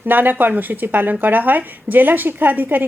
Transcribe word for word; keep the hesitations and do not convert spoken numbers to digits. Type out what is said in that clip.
নানা কর্মসূচি পালন করা হয়। জেলা শিক্ষা আধিকারিক।